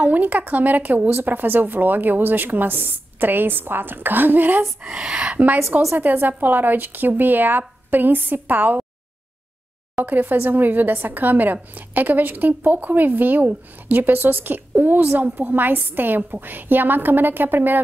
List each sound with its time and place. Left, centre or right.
0.0 s a woman's voice: right
5.0 s a woman's voice: right
10.0 s a woman's voice: right